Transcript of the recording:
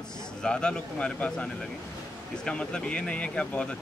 ज़्यादा लोग तुम्हारे पास आने लगे, इसका मतलब ये नहीं है कि आप बहुत।